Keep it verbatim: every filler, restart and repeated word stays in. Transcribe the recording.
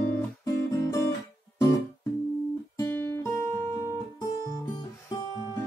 (no speech)